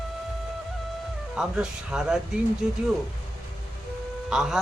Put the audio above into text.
আমরা সারাদিন যদিও আহার।